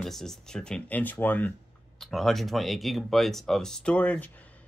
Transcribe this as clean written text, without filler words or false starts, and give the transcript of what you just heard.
This is the 13-inch one, 128 gigabytes of storage.